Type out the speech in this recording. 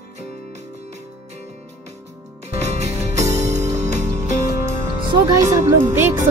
so guys आप लोग देख